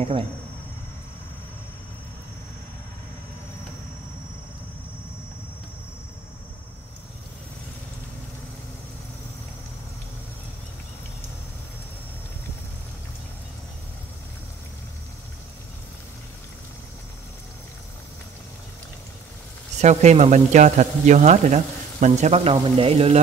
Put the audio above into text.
Các bạn. Sau khi mà mình cho thịt vô hết rồi đó, mình sẽ bắt đầu mình để lửa lớn.